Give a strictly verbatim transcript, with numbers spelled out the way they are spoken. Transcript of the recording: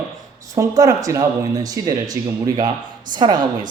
손가락질하고 있는 시대를 지금 우리가 살아가고 있습니다.